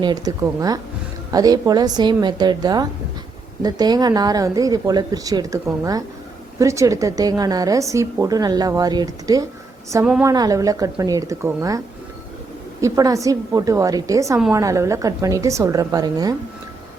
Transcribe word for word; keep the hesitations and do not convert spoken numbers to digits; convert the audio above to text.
எடுத்துக்கோங்க. அதே போல் same method தான். இந்த தேங்காய் நாரை வந்து இது போல் பிரித்து எடுத்துக்கோங்க. பிரித்து எடுத்த தேங்காய் நாரை சீப் போட்டு நல்லா வாரி எடுத்துகிட்டு சமமான அளவில் கட் பண்ணி எடுத்துக்கோங்க. இப்போ நான் சீப்பு போட்டு வாரிட்டு சமமான அளவில் கட் பண்ணிவிட்டு சொல்கிறேன் பாருங்கள்.